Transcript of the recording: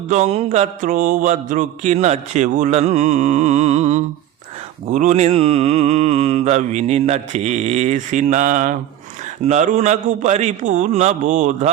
దొంగ త్రోవ దృక్కిన చెవులన్ గురునింద వినిన చేసిన నరునకు పరిపూర్ణ బోధ.